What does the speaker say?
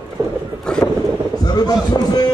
Sabi Barsuso.